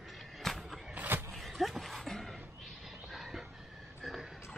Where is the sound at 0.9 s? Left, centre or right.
Right.